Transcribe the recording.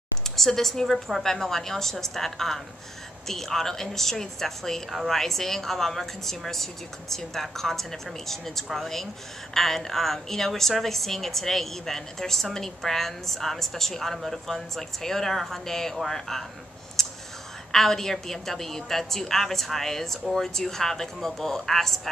So this new report by Millennial shows that the auto industry is definitely rising. A lot more consumers who do consume that content information is growing. And, you know, we're sort of like seeing it today even. There's so many brands, especially automotive ones like Toyota or Hyundai or Audi or BMW that do advertise or do have like a mobile aspect.